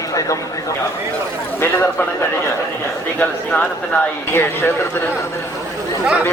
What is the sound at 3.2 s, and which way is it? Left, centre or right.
A man's voice, centre.